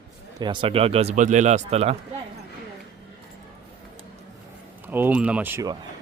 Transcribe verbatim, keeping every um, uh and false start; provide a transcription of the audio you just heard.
तर ह्या सगळा गजबजलेला असतला. ओम नमः शिवाय.